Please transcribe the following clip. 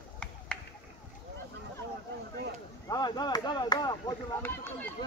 Давай, давай, давай, давай. Hozir mana.